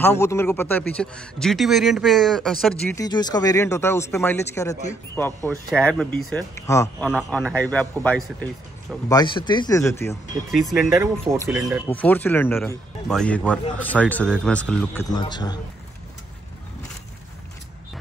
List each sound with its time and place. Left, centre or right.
0.0 s speech: centre
2.9 s speech: centre
9.1 s speech: centre
11.8 s speech: centre